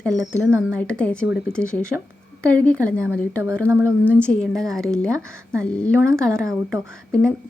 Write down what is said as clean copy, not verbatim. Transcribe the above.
എല്ലാത്തിലും നന്നായിട്ട് തേച്ച് പിടിപ്പിച്ച ശേഷം കഴുകി കളഞ്ഞാൽ മതി കേട്ടോ. വേറെ നമ്മളൊന്നും ചെയ്യേണ്ട കാര്യമില്ല. നല്ലോണം കളറാവും കേട്ടോ. പിന്നെ.